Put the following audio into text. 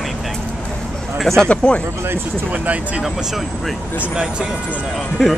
Anything. That's not the point. Revelation 2 and 19. I'm going to show you. Read. This is 19 or 2 and 19?